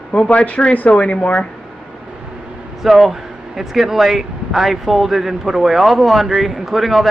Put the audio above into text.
Won't buy chorizo anymore. So it's getting late. I folded and put away all the laundry, including all